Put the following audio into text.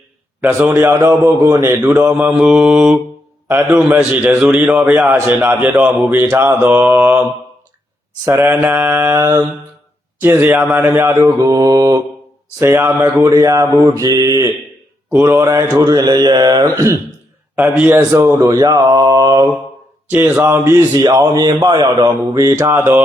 တစုံတယောက်သောပုဂ္ဂိုလ်နှင့် တူတော်မမူ အတုမရှိ တဆူတည်းသော ဘုရားရှင်သာ ဖြစ်တော်မူပေထသော saraṇaṃ ကျင့်စရာမှန်သမျှတို့ကို ဆရာမကူတရားမှုဖြင့် ကိုယ်တော်တိုင်ထိုးထွင်းလျက် အပြည့်အစုံတို့ရအောင် ကျင့်ဆောင်ပြီးစီးအောင်မြင်ပေါက်ရောက်တော်မူပေထသေ